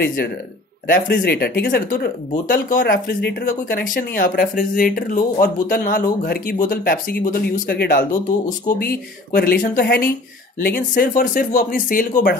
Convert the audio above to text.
Refrigerator, ठीक है sir. तो बोतल का और रेफ्रिजरेटर का कोई कनेक्शन नहीं है। आप रेफ्रिजरेटर लो और बोतल ना लो, घर की बोतल पेप्सी की बोतल यूज करके डाल दो तो उसको भी कोई रिलेशन तो है नहीं, लेकिन सिर्फ और सिर्फ वो अपनी सेल को बढ़ा।